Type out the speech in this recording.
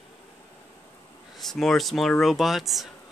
Some more smaller robots.